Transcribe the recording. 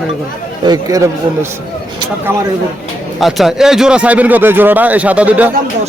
আচ্ছা, এই জোড়া চাইবেন কত? এই জোড়াটা, এই সাদা দুইটা?